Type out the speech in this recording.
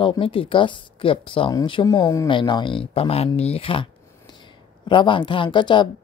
รถไม่ติดก็เกือบ2 ชั่วโมงหน่อยๆ ประมาณนี้ค่ะ ระหว่างทางก็จะ